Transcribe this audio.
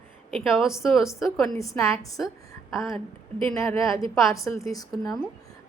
ఇక వస్తూ వస్తూ కొన్ని స్నాక్స్, డిన్నర్ అది పార్సల్ తీసుకున్నాము.